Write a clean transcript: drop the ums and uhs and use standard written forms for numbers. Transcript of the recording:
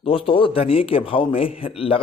दोस्तों, धनिए के भाव में।